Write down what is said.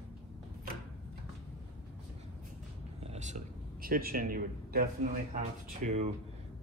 So the kitchen, you would definitely have to